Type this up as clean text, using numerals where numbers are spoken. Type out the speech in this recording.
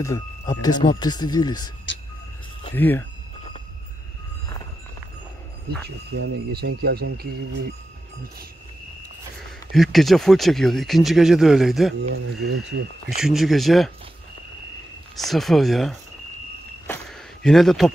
Abdest abdestli değiliz. İyi. Hiç yok yani, geçenki akşamki gibi hiç. İlk gece full çekiyordu. İkinci gece de öyleydi. Yani görüntü yok. Üçüncü gece sıfır ya. Yine de top.